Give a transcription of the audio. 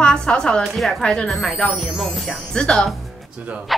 花少少的几百块就能买到你的梦想，值得。值得。